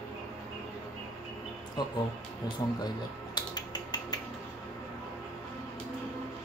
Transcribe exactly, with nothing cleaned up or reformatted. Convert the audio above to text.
Uh oh, there's one guy there.